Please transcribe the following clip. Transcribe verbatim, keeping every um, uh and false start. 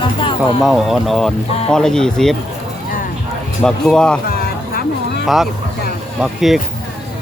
ข้าวเม่าอ่อนๆห่อละยี่สิบ บักทั่ว ผัก บักพริก